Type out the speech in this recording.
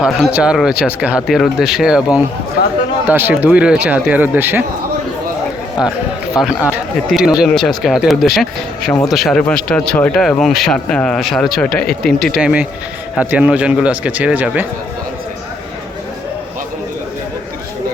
ফারহান 4 রয়েছে আজকে হাতিয়ার উদ্দেশ্যে এবং তাসিফ 2 রয়েছে হাতিয়ার উদ্দেশ্যে, আর ফারহান 8, এই তিনটি নৌযান রয়েছে আজকে হাতিয়ার উদ্দেশ্যে। সম্ভবত 5:30, 6টা এবং 6:30, এই তিনটি টাইমে হাতিয়ার নৌযানগুলো আজকে ছেড়ে যাবে।